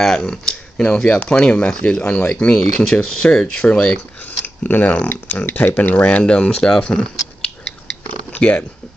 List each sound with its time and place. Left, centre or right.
0.0 s speech: centre
2.5 s speech: centre
4.3 s speech: left
6.0 s speech: centre
8.3 s a sound: left